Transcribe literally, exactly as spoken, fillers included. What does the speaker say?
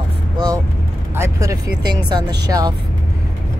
Well, I put a few things on the shelf.